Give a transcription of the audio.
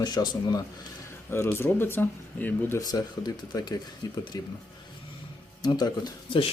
З часом вона розробиться і буде все ходити так, як і потрібно. Отак от. Це ще.